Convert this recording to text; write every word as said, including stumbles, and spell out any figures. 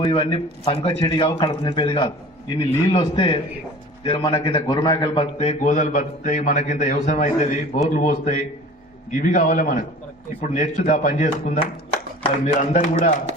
ఇవన్నీ పనికొచ్చేటి కావు, కడుపు నింపేది కాదు. ఇన్ని నీళ్ళు వస్తే జర మన కింద గొర్రెమేకలు బతుకుతాయి, గోదలు బతుకుతాయి, మన కింద వ్యవసాయం అవుతుంది, బోర్లు పోస్తాయి. ఇవి కావాలి మనకు. ఇప్పుడు నెక్స్ట్ గా పని చేసుకుందాం. మరి మీరందరూ కూడా.